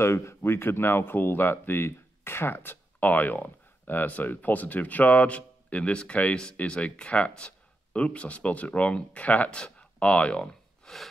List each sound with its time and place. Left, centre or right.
0.0 s speech: left; by 11.0 s centre